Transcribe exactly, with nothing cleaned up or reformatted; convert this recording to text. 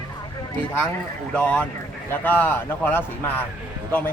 มีทั้งอุดรแล้วก็นครราชสีมาถูกต้องไหม